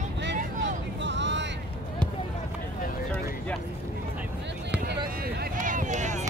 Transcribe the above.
Yeah.